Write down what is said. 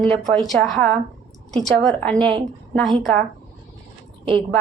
लपवायच्या हा तिच्यावर अन्याय नाही का? एक.